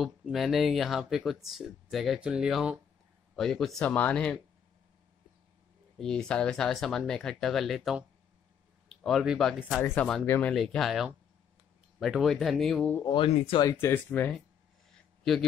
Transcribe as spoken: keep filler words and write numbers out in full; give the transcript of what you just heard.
मैंने यहाँ पे कुछ जगह चुन लिया हूँ और ये कुछ सामान है, ये सारा का सारा सामान मैं इकट्ठा कर लेता हूँ और भी बाकी सारे सामान भी मैं लेके आया हूँ, बट वो इधर नहीं, वो और नीचे वाली चेस्ट में है क्योंकि।